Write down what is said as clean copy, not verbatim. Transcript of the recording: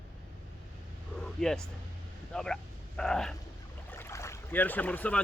Jest. Dobra. Pierwsze morsowanie.